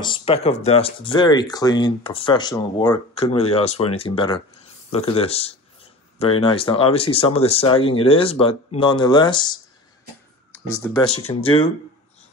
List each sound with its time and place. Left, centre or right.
0.0 s speech: centre
10.7 s speech: centre